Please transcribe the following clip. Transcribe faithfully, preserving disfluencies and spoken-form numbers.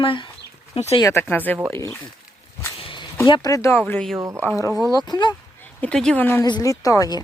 Ну, це я так називаю їх. Я придавлюю агроволокно, і тоді воно не злітає.